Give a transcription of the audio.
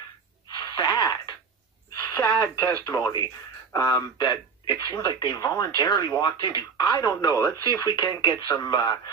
Sad, sad testimony that it seems like they voluntarily walked into. I don't know. Let's see if we can't get some